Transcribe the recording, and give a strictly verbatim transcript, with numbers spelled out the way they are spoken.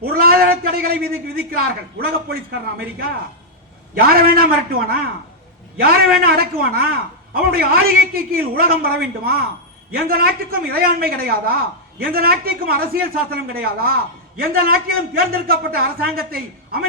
பொருளாதார தடைகளை விதி- விதிக்கிறார்கள். உலக போலீஸ்காரன் அமெரிக்கா யாரை வேணா மிரட்டுவானா? யாரை வேணா அடக்குவானா? அவனுடைய ஆளுகைக்கு கீழ் உலகம் வர வேண்டுமா? எந்த நாட்டுக்கும் இறையாண்மை கிடையாதா? எந்த நாட்டிற்கும் அரசியல் சாசனம் கிடையாதா? எந்த நாட்டிலும் தேர்ந்தெடுக்கப்பட்ட அரசாங்கத்தை.